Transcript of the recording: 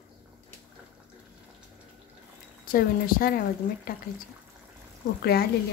चवीनुसार यामध्ये मीठ टाकायचं. उकळी आलेली.